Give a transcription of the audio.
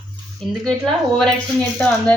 ఎందుకు ఇట్లా over action చేస్తావు అందరు?